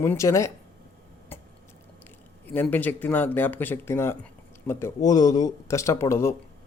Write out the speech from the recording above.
ಮುಂಚೆನೇ ನೆನಪಿನ ಶಕ್ತಿನ, ಜ್ಞಾಪಕ ಶಕ್ತಿನ ಮತ್ತು ಓದೋದು, ಕಷ್ಟಪಡೋದು.